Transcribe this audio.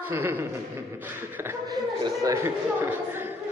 Красавец.